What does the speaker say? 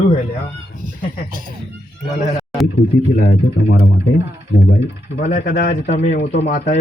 હે લ્યા. મને ખુશીથી લાવ્યો છો તમારા માટે મોબાઈલ. ભલે કદાચ તમે, હું તો માતા.